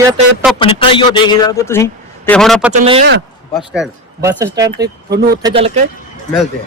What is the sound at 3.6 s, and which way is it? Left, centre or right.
A man's voice, centre.